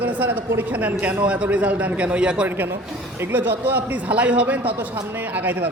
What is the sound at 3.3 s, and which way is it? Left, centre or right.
A man's voice, right.